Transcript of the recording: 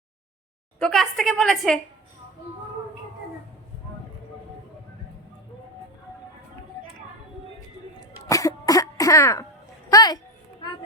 তোকে আজ থেকে বলেছে। হ্যাঁ।